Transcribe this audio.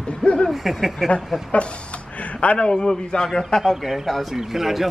I know what movie you're talking about. Okay, I see what you said. Can I jump?